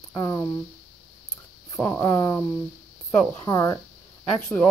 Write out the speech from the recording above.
felt heart. Actually,